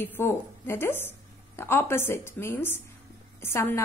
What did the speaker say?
4. That is the opposite, means some